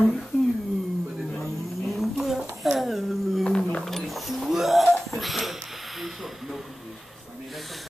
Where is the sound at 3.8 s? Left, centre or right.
Centre.